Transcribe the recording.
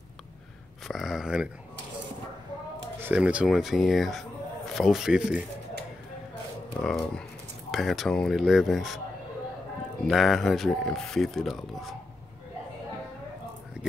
500. 72 and 10s, 450. Pantone 11s, $950. I